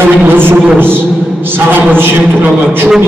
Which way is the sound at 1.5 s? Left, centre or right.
Right.